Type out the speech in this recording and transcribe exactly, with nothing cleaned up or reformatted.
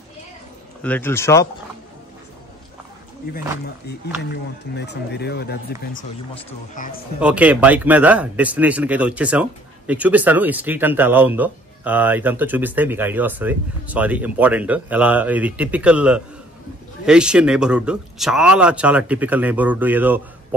Little shop. Even you, mu- even you want to make some video, that depends how you must to ask. Okay, bike మీద డెస్టినేషన్కి అయితే వచ్చేసాం. మీకు చూపిస్తాను ఈ street అంతా ఎలా ఉందో. ఆ, ఇదంతా చూపిస్తే మీకు ఐడియా వస్తుంది. సో అది ఇంపార్టెంట్. ఎలా ఇది typical Haitian neighbourhood, చాలా చాలా టిపికల్ నైబర్హుడ్. ఏదో.